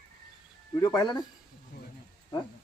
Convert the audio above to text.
Video पाहिला ना? हां.